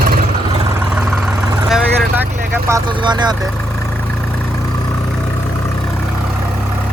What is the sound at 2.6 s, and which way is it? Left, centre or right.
Speech, centre.